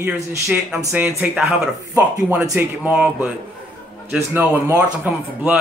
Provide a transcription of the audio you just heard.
Years and shit. I'm saying take that however the fuck you want to take it, Marv, but just know in March I'm coming for blood.